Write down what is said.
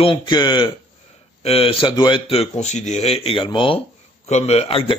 Donc, ça doit être considéré également comme acte.